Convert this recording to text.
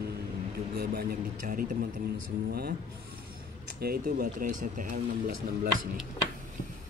Juga banyak dicari teman-teman semua, yaitu baterai CTL 1616 ini.